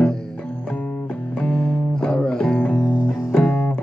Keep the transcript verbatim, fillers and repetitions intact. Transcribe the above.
All right.